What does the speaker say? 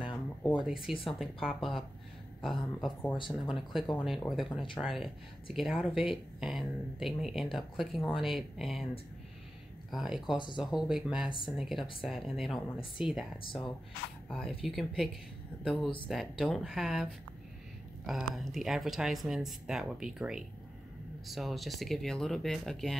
Them, or they see something pop up, of course, and they're going to click on it, or they're going to try to get out of it, and they may end up clicking on it, and it causes a whole big mess, and they get upset and they don't want to see that. So if you can pick those that don't have the advertisements, that would be great. So just to give you a little bit again.